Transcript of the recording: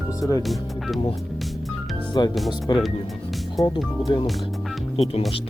Безпосередньо йдемо, зайдемо з переднього входу в будинок. Тут у нас.